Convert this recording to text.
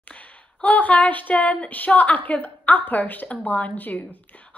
Hello, a chàirdean, seo agaibh abairt an latha an-diugh.